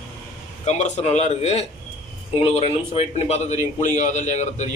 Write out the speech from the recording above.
Compressor நல்லா இருக்குது. உங்களுக்கு ஒரு 2 நிமிஷம் வெயிட் பண்ணி பார்த்தா தெரியும் கூலிங் ஆகுதா இல்லையாங்கிறது தெரியும்.